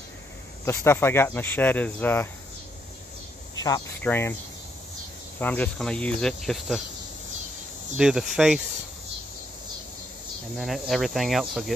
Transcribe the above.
The stuff I got in the shed is chopped strand, so I'm just going to use it just to do the face, and then everything else will get